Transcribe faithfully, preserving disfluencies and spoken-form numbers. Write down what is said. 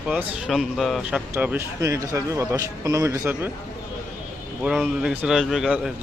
পাঁচ সন্ধ্যা সাতটা বিশ মিনিটে ছাড়বে বা দশ পনেরো মিনিটে ছাড়বে। বোরহানউদ্দিন থেকে ছেড়ে আসবে।